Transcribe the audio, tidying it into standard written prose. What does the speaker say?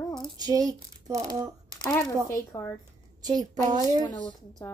Jake I have a fake card. Jake Byers. I just want to look at the top.